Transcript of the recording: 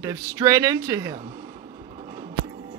Straight into him.